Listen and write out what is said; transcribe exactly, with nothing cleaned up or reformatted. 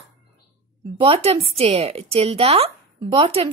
bottom stair, till the bottom.